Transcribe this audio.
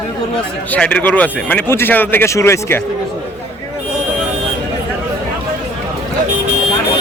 60-এর গরু আছে, মানে 25,000 থেকে শুরু আজকে।